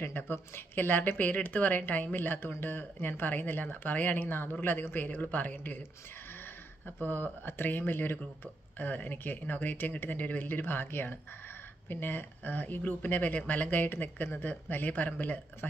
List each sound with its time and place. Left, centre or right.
0.0 s speech: left
7.0 s speech: left